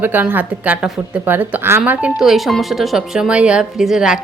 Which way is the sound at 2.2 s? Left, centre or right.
Centre.